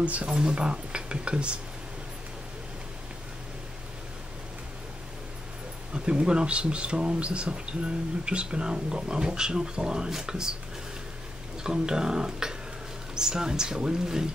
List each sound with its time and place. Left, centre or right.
0.0 s speech: right
5.9 s speech: right
11.6 s speech: centre